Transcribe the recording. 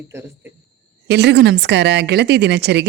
ತೋರಿಸ್ತೀನಿ. ಎಲ್ರಿಗೂ ನಮಸ್ಕಾರ. ಗೆಳತಿ ದಿನಚರಿಗೆ.